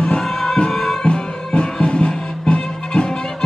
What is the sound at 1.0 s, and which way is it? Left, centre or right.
Music, left.